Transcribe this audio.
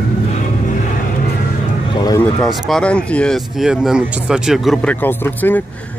Kolejny transparent. Jest jeden przedstawiciel grup rekonstrukcyjnych.